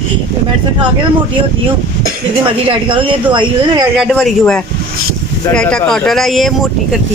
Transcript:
Medicine खा के मैं मोटी होती हूँ, जितनी मर्जी डाइट करो। ये दवाई जो है ना, रेड वाली जो है, डेल्टा कॉटल है, ये मोटी करती।